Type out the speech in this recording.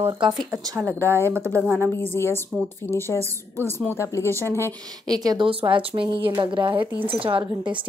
और काफ़ी अच्छा लग रहा है, मतलब लगाना भी ईजी है, स्मूथ फिनिश है, स्मूथ एप्लीकेशन है। एक या दो स्वैच में ही ये लग रहा है। 3 से 4 घंटे।